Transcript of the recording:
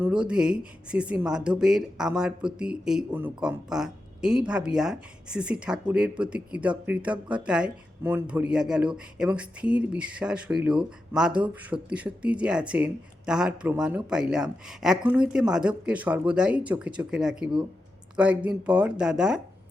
অনুরোধেই শ্রী শ্রী মাধবের আমার প্রতি এই অনুকম্পা। এই ভাবিয়া শ্রী শ্রী ঠাকুরের প্রতি কৃতজ্ঞতায় মন ভরিয়া গেল এবং স্থির বিশ্বাস হইল, মাধব সত্যি সত্যি যে আছেন তাহার প্রমাণও পাইলাম। এখন হইতে মাধবকে সর্বদাই চোখে চোখে রাখিব। কয়েকদিন পর দাদা।